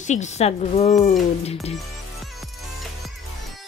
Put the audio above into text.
Zigzag Road.